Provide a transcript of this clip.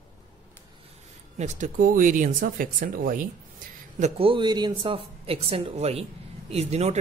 Next, covariance of x and y. The covariance of x and y is denoted